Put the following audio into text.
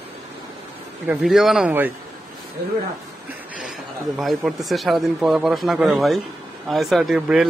একটা ভিডিও বানাবো ভাই। ভাই পড়তেছে, সারাদিন পড়াশোনা করে ভাই। ISRT Braille.